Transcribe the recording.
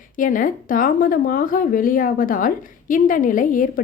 என தாமதமாக வெளியாவதால் இந்த நிலை ஏற்படுகிறது.